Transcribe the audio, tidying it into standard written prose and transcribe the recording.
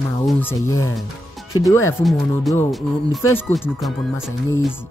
A wohu sɛ yeah, hwɛ deɛ ɔyɛ fam hɔ no, deɛ ne first coat no kora mpo no, masa, nyɛ easy.